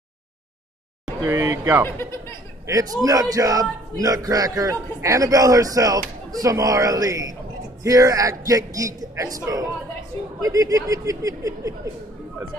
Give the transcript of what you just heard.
3, go. It's Nut Job, Nutcracker, Annabelle herself, Samara Lee, here at Get Geeked Expo. That's